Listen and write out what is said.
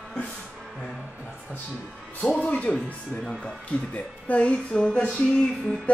懐かしい。想像以上にですね、なんか聞いてて。忙しい。